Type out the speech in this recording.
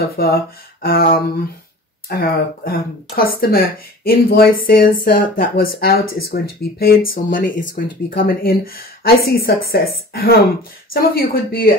Of customer invoices that was out is going to be paid, so money is going to be coming in. I see success. Some of you could be